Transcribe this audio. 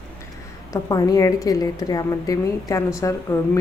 तर पाणी ॲड केले, तर यामध्ये मी त्यानुसार मीठ.